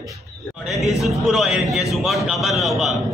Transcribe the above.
थोडे दिसूच पुरो हे सुंगट काबार जावपाक.